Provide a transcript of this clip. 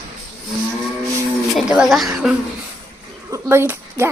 इथे बघा, बघितलं.